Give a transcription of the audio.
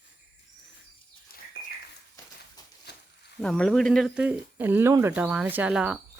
നമ്മൾ വീടിന്റെ അടുത്ത് എല്ലാം ഉണ്ട് കേട്ടോ. വായനശാല,